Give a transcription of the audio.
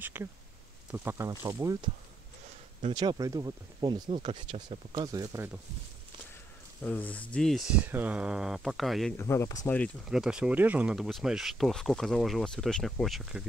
Тут пока она побудет. Для начала пройду вот полностью, ну как сейчас я показываю, я пройду. Здесь пока надо посмотреть, это все урежу, надо будет смотреть, что, сколько заложилось цветочных почек и